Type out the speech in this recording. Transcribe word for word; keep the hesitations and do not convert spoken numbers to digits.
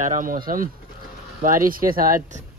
प्यारा मौसम बारिश के साथ।